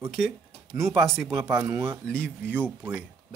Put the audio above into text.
Ok, nou pase pran pa nou an, liv yo prè.